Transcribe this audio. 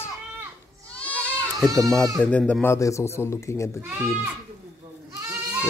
At the mother, and then the mother is also looking at the kids.